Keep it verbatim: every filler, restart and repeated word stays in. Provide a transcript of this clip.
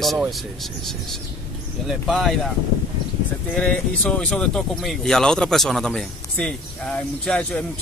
Sí, sí, sí, sí, sí. Y en la espalda. Ese tigre hizo, hizo de todo conmigo. ¿Y a la otra persona también? Sí, al muchacho, el muchacho.